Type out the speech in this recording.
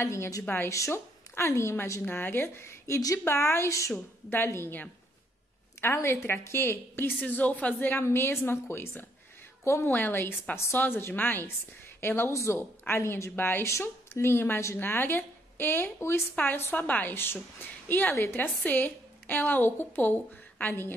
A linha de baixo, a linha imaginária e debaixo da linha. A letra Q precisou fazer a mesma coisa. Como ela é espaçosa demais, ela usou a linha de baixo, linha imaginária e o espaço abaixo. E a letra C, ela ocupou a linha.